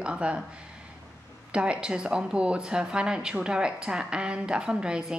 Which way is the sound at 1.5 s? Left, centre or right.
Centre.